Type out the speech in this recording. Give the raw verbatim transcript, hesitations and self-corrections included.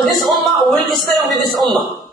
This ummah will stay with this ummah.